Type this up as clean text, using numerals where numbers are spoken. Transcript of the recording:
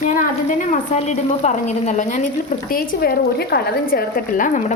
ഞാൻ ആദ്യം തന്നെ മസാല ഇടുമ്പോൾ പറഞ്ഞിരുന്നല്ലോ, ഞാൻ ഇതിൽ പ്രത്യേകിച്ച് വേറെ ഒരു കളറും ചേർത്തിട്ടില്ല. നമ്മുടെ